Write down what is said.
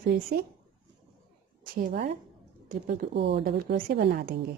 फिर से 6 बार double crochet बना देंगे।